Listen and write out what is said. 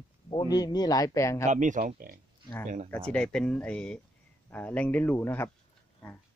โอ้ มีหลายแปลงครับ ครับ มีสองแปลง แปลงละ ก็สิได้เป็นไอ้แหล่งเรียนรู้นะครับ